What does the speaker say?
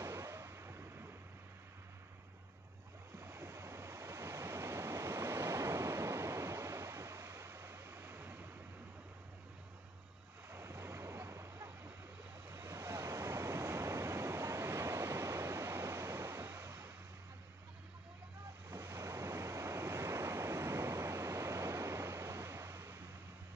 (no speech)